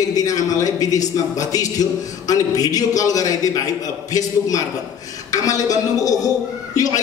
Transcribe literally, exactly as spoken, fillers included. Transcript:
एक दिन आमालाई विदेशमा भतिज थियो अनि भिडियो कल गराइदिए भाइ फेसबुक मार्फत। आमाले भन्नुभयो, ओहो यो।